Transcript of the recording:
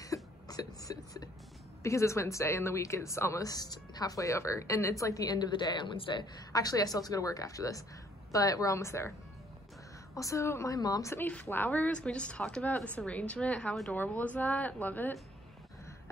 Because it's Wednesday and the week is almost halfway over, and it's like the end of the day on Wednesday. Actually, I still have to go to work after this, but we're almost there. Also, my mom sent me flowers. Can we just talk about this arrangement? How adorable is that? Love it.